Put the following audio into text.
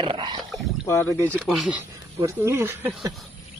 Para guys si partner.